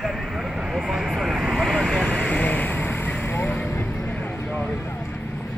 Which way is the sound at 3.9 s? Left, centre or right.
Centre.